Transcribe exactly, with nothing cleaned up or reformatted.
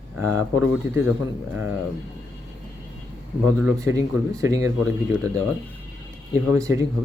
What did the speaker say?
পরবর্তীতে যখন ভদ্রলোক সেটিং করবে, সেটিংয়ের পরে ভিডিওটা দেওয়ার, এভাবে সেটিং হবে।